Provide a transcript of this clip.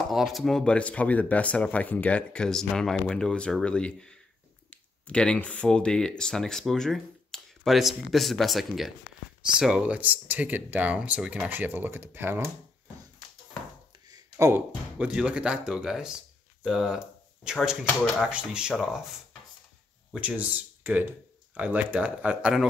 Optimal, but it's probably the best setup I can get because none of my windows are really getting full day sun exposure. But this is the best I can get. So let's take it down so we can actually have a look at the panel. Oh, would you look at that though, guys? The charge controller actually shut off, which is good. I like that. I don't know.